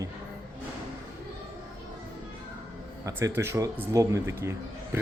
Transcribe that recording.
А цей той, що злобний такий.